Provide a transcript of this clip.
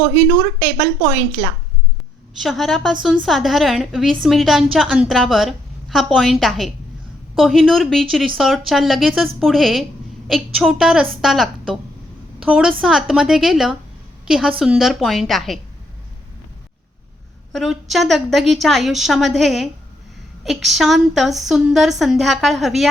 Kohinoor table पॉईंटला. शहरापासून साधारण 20 मिनिटांच्या अंतरावर हा पॉईंट आहे. कोहिनूर बीच रिसॉर्टच्या लगेचच पुढे एक छोटा रस्ता लागतो. थोडंसं आतमध्ये गेलं की हा सुंदर पॉईंट आहे. रोजच्या दगदगीच्या आयुष्यामध्ये एक शांत सुंदर संध्याकाळ हवी.